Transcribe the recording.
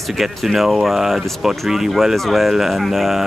To get to know the spot really well as well, and.